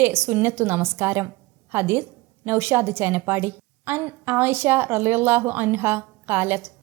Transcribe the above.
സുന്നത്തു നമസ്കാരം. ഹദീസ് നൗഷാദ് ചേനപ്പാടി. അൻ ആയിഷ റളിയല്ലാഹു അൻഹ ഖാലത്ത്.